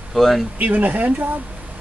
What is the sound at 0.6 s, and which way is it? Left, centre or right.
Speech, right.